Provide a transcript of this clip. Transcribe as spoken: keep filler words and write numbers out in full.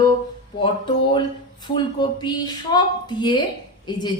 পটল, ফুলকপি সব দিয়ে এই যে।